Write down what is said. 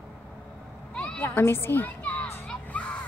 Let me see.